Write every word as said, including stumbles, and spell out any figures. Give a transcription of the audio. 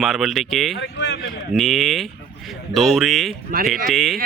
মার্বেলটিকে নিয়ে দৌড়ে হেঁটে।